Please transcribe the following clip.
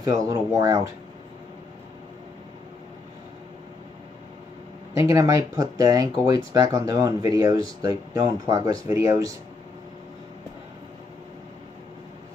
Feel a little wore out. Thinking I might put the ankle weights back on their own videos, like their own progress videos.